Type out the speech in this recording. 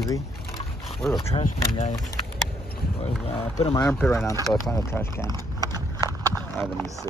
Where's the trash can, guys? I put it in my armpit right now until I find a trash can. All right, let me see.